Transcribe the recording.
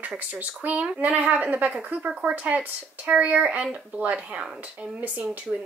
Trickster's Queen. And then I have in the Beka Cooper Quartet, Terrier and Bloodhound. I'm missing two in